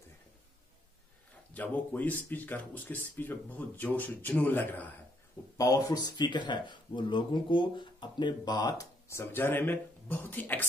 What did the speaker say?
हैं। जब वो कोई स्पीच कर, उसके स्पीच में बहुत जोश और जुनून लग रहा है, वो पावरफुल स्पीकर है, वो लोगों को अपने बात समझाने में बहुत ही।